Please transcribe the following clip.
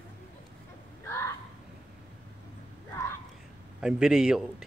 I'm video.